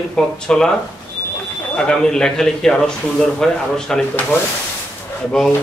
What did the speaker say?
পথ চলা, আগামীর লেখালেখি আরও সুন্দর হয়, আরও শানিত হয় এবং।